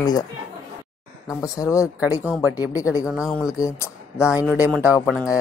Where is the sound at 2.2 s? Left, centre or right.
Centre.